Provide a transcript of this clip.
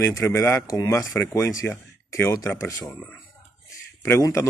La enfermedad con más frecuencia que otra persona. Pregunta.